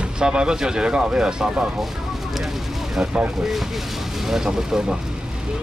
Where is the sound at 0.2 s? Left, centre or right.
Right.